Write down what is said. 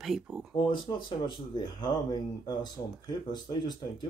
people. Well, it's not so much that they're harming us on purpose, they just don't give